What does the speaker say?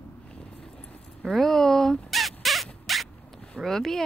Ru. Ruby.